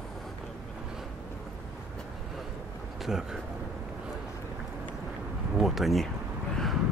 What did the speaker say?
Так. Вот они.